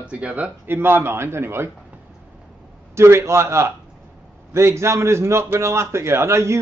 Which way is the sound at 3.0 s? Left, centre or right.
Right.